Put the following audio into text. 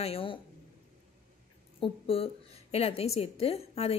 உப்பு எல்லாத்தையும் சேர்த்து அதை.